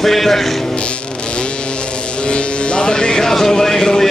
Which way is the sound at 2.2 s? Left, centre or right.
Left.